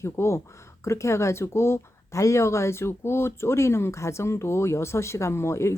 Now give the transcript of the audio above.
그렇게 해가지고 달려가지고 졸이는 과정도 6시간 뭐.